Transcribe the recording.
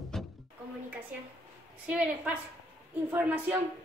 Comunicación. Ciberespacio. Información.